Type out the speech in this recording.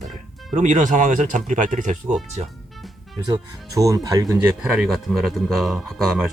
그러면 이런 상황에서는 잔뿌리 발달이 될 수가 없죠. 그래서 좋은 발근제 페라리 같은 거라든가 아까